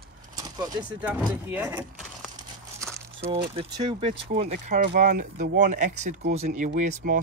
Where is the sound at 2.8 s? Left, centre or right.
Centre.